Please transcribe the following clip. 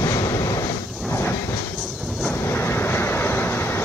(no speech)